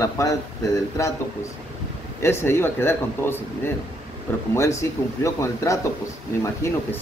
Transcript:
La parte del trato, pues él se iba a quedar con todo su dinero. Pero como él sí cumplió con el trato, pues me imagino que